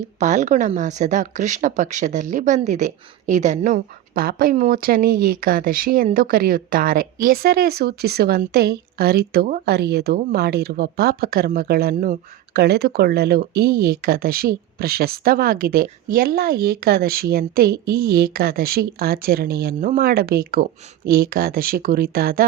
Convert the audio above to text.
ಫಾಲ್ಗುಣ ಮಾಸದ ಕೃಷ್ಣ ಪಕ್ಷದಲ್ಲಿ ಬಂದಿದೆ. ಇದನ್ನು ಪಾಪವಿಮೋಚನಿ ಏಕಾದಶಿ ಎಂದು ಕರೆಯುತ್ತಾರೆ. ಹೆಸರೇ ಸೂಚಿಸುವಂತೆ ಅರಿತೋ ಅರಿಯದೋ ಮಾಡಿರುವ ಪಾಪಕರ್ಮಗಳನ್ನು ಕಳೆದುಕೊಳ್ಳಲು ಈ ಏಕಾದಶಿ ಪ್ರಶಸ್ತವಾಗಿದೆ. ಎಲ್ಲ ಏಕಾದಶಿಯಂತೆ ಈ ಏಕಾದಶಿ ಆಚರಣೆಯನ್ನು ಮಾಡಬೇಕು. ಏಕಾದಶಿ ಕುರಿತಾದ.